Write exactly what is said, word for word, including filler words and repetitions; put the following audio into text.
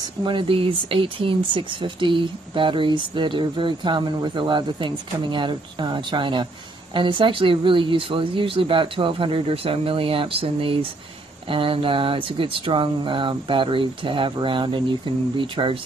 One of these eighteen six fifty batteries that are very common with a lot of the things coming out of uh, China. And it's actually really useful. It's usually about twelve hundred or so milliamps in these, and uh, it's a good strong uh, battery to have around, and you can recharge.